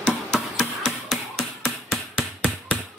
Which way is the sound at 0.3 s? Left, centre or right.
Centre.